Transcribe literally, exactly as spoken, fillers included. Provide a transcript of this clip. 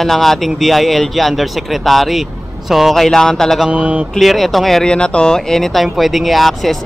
Ng ating D I L G Undersecretary. So kailangan talagang clear itong area na to. Anytime pwedeng i-access.